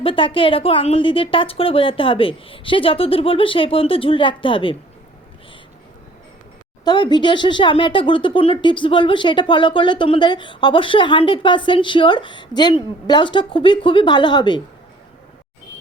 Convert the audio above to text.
তাকে এরকম আঙুল দিয়ে টাচ করে বোঝাতে হবে। সে যতদূর বলবে সেই পর্যন্ত ঝুল রাখতে হবে। তবে ভিডিও শেষে আমি একটা গুরুত্বপূর্ণ টিপস বলবো, সেটা ফলো করলে তোমাদের অবশ্যই 100% শিওর যে ব্লাউজটা খুবই খুবই ভালো হবে।